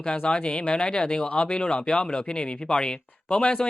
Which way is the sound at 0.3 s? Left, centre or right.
Left.